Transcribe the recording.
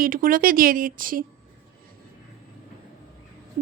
বিটগুলোকে দিয়ে দিচ্ছি।